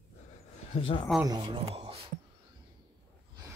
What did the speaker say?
Is that on or off?